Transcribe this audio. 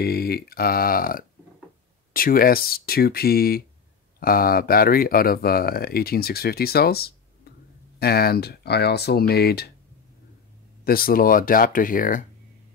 A 2S 2P battery out of 18650 cells. And I also made this little adapter here.